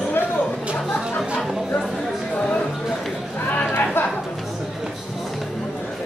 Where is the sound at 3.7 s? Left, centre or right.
Left.